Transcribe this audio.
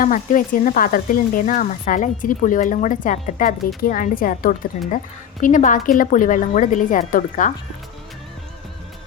ആ മത്തി വെച്ചിരുന്ന പാത്രത്തിലുണ്ടായിരുന്ന ആ മസാല ഇച്ചിരി പുളിവെള്ളം കൂടെ ചേർത്തിട്ട് അതിലേക്ക് ആണ്ട് ചേർത്ത് കൊടുത്തിട്ടുണ്ട്. പിന്നെ ബാക്കിയുള്ള പുളിവെള്ളം കൂടെ ഇതിൽ ചേർത്ത് കൊടുക്കുക.